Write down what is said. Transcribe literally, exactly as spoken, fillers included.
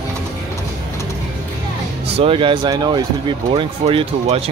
Sorry guys, I know it will be boring for you to watching.